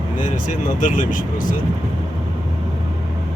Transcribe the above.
Neresi? Nadırlı'ymış burası.